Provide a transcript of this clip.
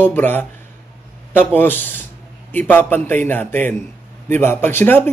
Sobra, tapos ipapantay natin. 'Di ba? Pag sinabing